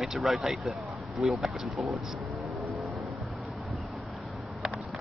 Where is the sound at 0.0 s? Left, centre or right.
Centre.